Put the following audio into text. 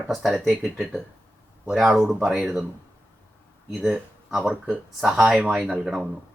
സ്ഥലത്തേക്ക് ഇട്ടിട്ട് ഒരാളോടും പറയരുതെന്നും ഇത് അവർക്ക് സഹായമായി നൽകണമെന്നും.